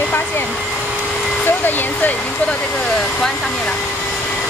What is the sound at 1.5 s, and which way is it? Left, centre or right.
Speech, left.